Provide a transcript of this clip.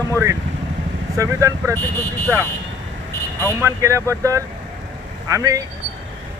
समोरील संविधान प्रतिकृतीचा अवमान केल्याबद्दल आम्ही.